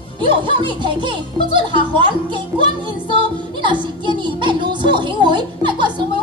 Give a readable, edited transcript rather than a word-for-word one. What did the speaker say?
伊有向你提起不准下凡机关因素，你若是坚持欲如此行为，莫怪孙。